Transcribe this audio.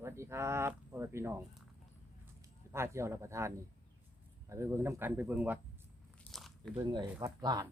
วัสดีครับพ่อแม่พี่น้อง สิพาเที่ยวรับประทานนี่ ไปเบิ่งน้ำกันไปเบิ่งวัด ไปเบิ่งไอ้วัดล้าง